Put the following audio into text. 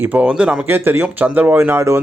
இப்போ வந்து நமக்கே தெரியும், சந்திரபாபு நாயுடு.